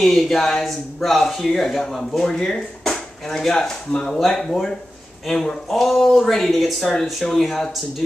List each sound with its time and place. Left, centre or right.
0.0 s speech: centre